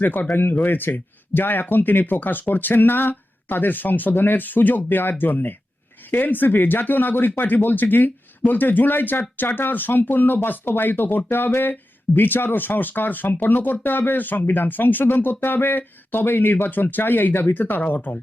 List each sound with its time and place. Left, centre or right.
0.0 s speech: left